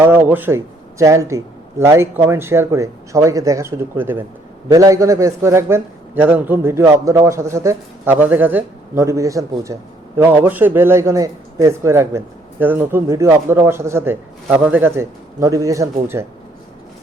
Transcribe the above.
তাহলে অবশ্যই চ্যানেলটি like, comment, share করে সবাইকে দেখার সুযোগ করে দেবেন। বেল আইকনে প্রেস করে রাখবেন, যাতে নতুন ভিডিও আপলোড হওয়ার সাথে সাথে আপনাদের কাছে নোটিফিকেশান পৌঁছায়। এবং অবশ্যই বেল আইকনে প্রেস করে রাখবেন, যাতে নতুন ভিডিও আপলোড হওয়ার সাথে সাথে আপনাদের কাছে নোটিফিকেশান পৌঁছায়।